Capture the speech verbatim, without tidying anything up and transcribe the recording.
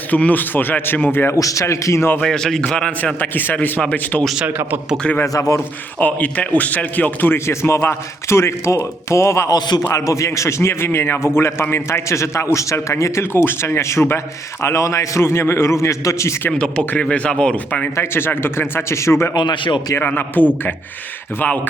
Tu mnóstwo rzeczy, mówię, uszczelki nowe, jeżeli gwarancja na taki serwis ma być, to uszczelka pod pokrywę zaworów. O, i te uszczelki, o których jest mowa, których po, połowa osób albo większość nie wymienia w ogóle. Pamiętajcie, że ta uszczelka nie tylko uszczelnia śrubę, ale ona jest równie, również dociskiem do pokrywy zaworów. Pamiętajcie, że jak dokręcacie śrubę, ona się opiera na półkę wałka.